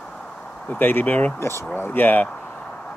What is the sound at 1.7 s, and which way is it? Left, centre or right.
Speech, left.